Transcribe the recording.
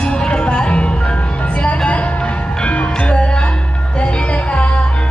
Ke depan, silakan juara dari TK.